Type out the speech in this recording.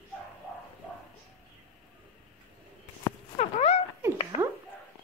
Hello.